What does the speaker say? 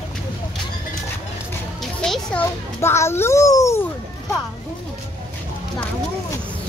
You say so. Balloon. Balloon. Balloon.